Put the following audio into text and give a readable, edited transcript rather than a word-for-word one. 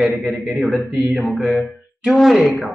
കയറി കയറി കയറി ഇവിടെ എത്തി നമുക്ക് 2ലേക്ക്.